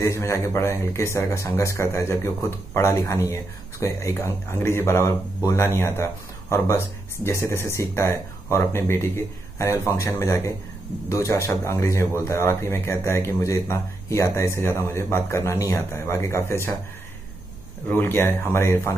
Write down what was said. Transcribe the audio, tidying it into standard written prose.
विदेश में जाके पढ़ा है, किस तरह का संघर्ष करता है, जबकि वो खुद पढ़ा लिखा नहीं है, उसको एक अंग्रेजी बराबर बोलना नहीं आता और बस जैसे तैसे सीखता है और अपने बेटी के एनुअल फंक्शन में जाके दो चार शब्द अंग्रेजी में बोलता है और आखिरी में कहता है कि मुझे इतना ही आता है, इससे ज़्यादा मुझे बात करना नहीं आता है। बाकी काफ़ी अच्छा रोल किया है हमारे इरफान।